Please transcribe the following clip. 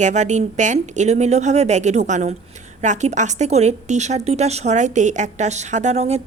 Gabardine pant এলোমেলোভাবে ব্যাগে ঢোকানো। রাকিব আস্তে করে টি-শার্ট দুইটা সরাইতেই একটা সাদা রঙের।